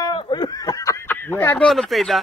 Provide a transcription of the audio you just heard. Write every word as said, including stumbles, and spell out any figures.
Cagou no peidar.